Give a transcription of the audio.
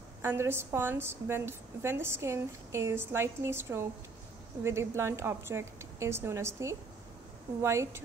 And the response when the skin is lightly stroked with a blunt object is known as the white